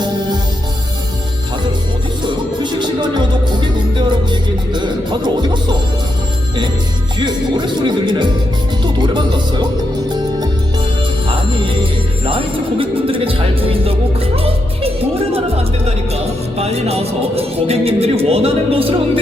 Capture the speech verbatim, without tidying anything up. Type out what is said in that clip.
다들 어디 있어요? 휴식 시간이어도 고객 응대하라고 얘기했는데 다들 어디 갔어? 에? 뒤에 노랫소리 들리네? 또 노래방 갔어요? 아니, 라이트 고객분들에게 잘 보인다고 그렇게 노래만 하면 안 된다니까. 빨리 나와서 고객님들이 원하는 것으로 응대.